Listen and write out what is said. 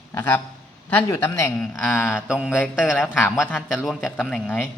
นะครับ ท่านอยู่ตำแหน่งตรง director แล้วถามว่าท่านจะร่วงจากตำแหน่งไหน